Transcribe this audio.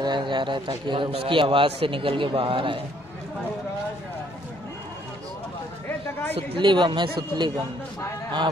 जा रहा है ताकि उसकी आवाज़ से निकल के बाहर आए। सुतली बम है, सुतली बम। हाँ।